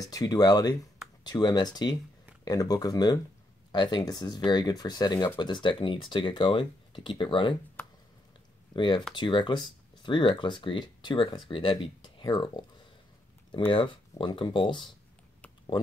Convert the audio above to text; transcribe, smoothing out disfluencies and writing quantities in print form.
Two Duality, 2 MST, and a Book of Moon. I think this is very good for setting up what this deck needs to get going, to keep it running. We have 2 Reckless, 3 Reckless Greed, 2 Reckless Greed, that'd be terrible. Then we have 1 Compulse, 1